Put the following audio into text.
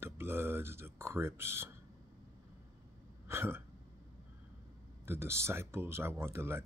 The Bloods, the Crips, the Disciples. I want the